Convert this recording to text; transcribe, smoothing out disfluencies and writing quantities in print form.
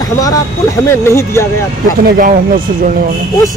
हमारा पुल हमें नहीं दिया गया था। कितने गांव हमने उससे जुड़ने वाले? उस